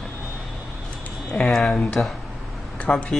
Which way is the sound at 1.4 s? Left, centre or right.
Centre.